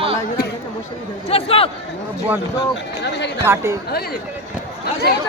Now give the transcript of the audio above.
বড্ড খাটে।